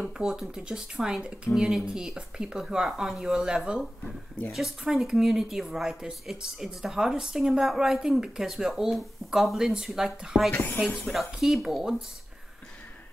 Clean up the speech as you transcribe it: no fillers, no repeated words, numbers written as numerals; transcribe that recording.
Important to just find a community of people who are on your level. Yeah. Just find a community of writers. It's the hardest thing about writing because we are all goblins who like to hide in caves with our keyboards.